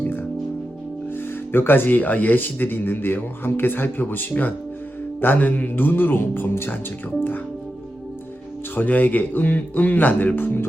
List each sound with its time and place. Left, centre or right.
0.0 s music: left
1.1 s speech: left
8.7 s speech: left